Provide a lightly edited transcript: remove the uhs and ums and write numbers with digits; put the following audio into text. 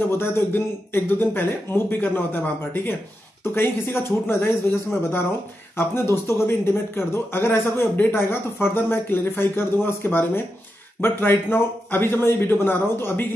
जब होता है तो एक दो दिन पहले मूव भी करना होता है वहां पर, ठीक है। तो कहीं किसी का छूट ना जाए, इस वजह से मैं बता रहा हूँ। अपने दोस्तों को भी इंटीमेट कर दो। अगर ऐसा कोई अपडेट आएगा तो फर्दर मैं क्लेरिफाई कर दूंगा उसके बारे में। But right now अभी जब मैं ये वीडियो बना रहा हूँ तो अभी।